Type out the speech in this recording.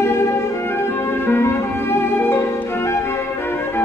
(no speech)